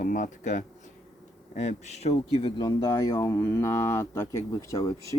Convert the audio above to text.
Matkę. Pszczółki wyglądają na tak, jakby chciały przyjść.